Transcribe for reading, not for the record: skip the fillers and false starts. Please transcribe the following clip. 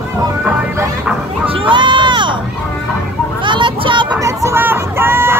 João! Fala tchau pro pessoal, então!